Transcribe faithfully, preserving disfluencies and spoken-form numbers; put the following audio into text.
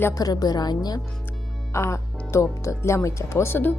Для прибирання, а тобто для миття посуду.